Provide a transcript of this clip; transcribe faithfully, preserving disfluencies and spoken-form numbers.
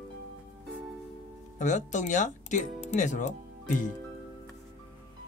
နောက်ပြီးတော့သုည တစ် နှစ်ဆိုတော့ B။